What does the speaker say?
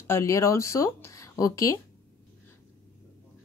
Earlier also. Okay.